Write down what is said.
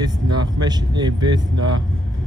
Bis nach Meschede, bis nach.